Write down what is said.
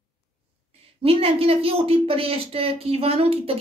Mindenkinek jó tippelést kívánunk itt a